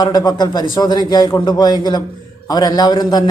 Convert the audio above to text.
പക്കൽ പരിശോധനയ്ക്കായി കൊണ്ടുപോയെങ്കിലും അവരെല്ലാവരും തന്നെ.